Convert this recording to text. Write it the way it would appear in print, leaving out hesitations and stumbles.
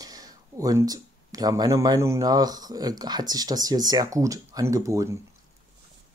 Und ja, meiner Meinung nach hat sich das hier sehr gut angeboten.